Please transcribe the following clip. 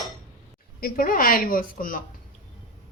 ఇప్పుడు ఆయిల్ పోసుకుందాం.